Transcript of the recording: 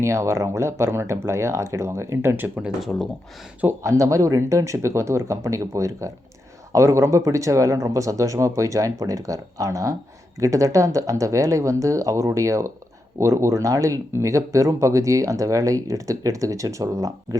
வர்றவங்கள permanent எம்ப்ளாயாக ஆக்கிடுவாங்க. இன்டர்ன்ஷிப்புன்னு இதை சொல்லுவோம். So அந்த மாதிரி ஒரு இன்டர்ன்ஷிப்புக்கு வந்து ஒரு கம்பெனிக்கு போயிருக்கார். அவருக்கு ரொம்ப பிடிச்ச வேலைன்னு ரொம்ப சந்தோஷமாக போய் ஜாயின் பண்ணியிருக்கார். ஆனால் கிட்டத்தட்ட அந்த அந்த வேலை வந்து அவருடைய ஒரு ஒரு நாளில் மிக பெரும் பகுதியை அந்த வேலை எடுத்துக்கிச்சுன்னு சொல்லலாம்.